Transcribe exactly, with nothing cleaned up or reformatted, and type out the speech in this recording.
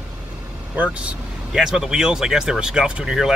Works. You asked about the wheels. I guess they were scuffed when you were here last.